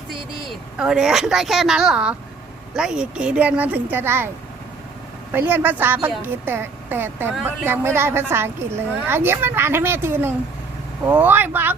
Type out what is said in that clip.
C D โอ้เดี๋ยวได้แค่นั้นเหรอ แล้วอีกกี่เดือนมันถึงจะได้ ไปเรียนภาษาอังกฤษแต่ยังไม่ได้ภาษาอังกฤษเลยอ่ะยิ้มมันหวานให้แม่ทีหนึ่งโอ้ยบอก